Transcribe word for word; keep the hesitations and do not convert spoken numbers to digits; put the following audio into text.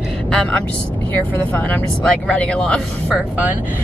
Um, I'm just here for the fun. I'm just like riding along for fun.